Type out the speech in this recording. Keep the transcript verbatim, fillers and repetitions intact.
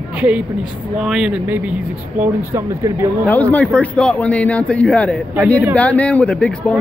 Cape and he's flying and maybe he's exploding something. It's going to be a little. That was my first thought when they announced that you had it. Yeah, I need yeah, a Batman with a big spawn.